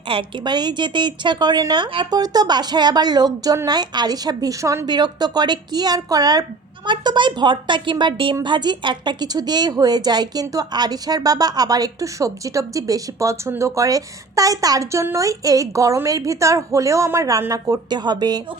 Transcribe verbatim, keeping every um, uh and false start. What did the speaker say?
একেবারেই যেতে ইচ্ছা করে না। তারপর তো বাসায় আবার লোকজন নাই, আরিশা ভীষণ বিরক্ত করে, কি আর করার। আমার তো ভাই ভর্তা কিংবা ডিম ভাজি একটা কিছু দিয়েই হয়ে যায়, কিন্তু আরিশার বাবা আবার একটু সবজি টবজি বেশি পছন্দ করে, তাই তার জন্যই এই গরমের ভিতর হলেও আমার রান্না করতে হবে।